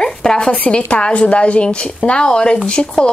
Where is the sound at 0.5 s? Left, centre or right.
Left.